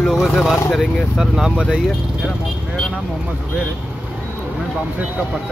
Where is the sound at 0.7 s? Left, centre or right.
Centre.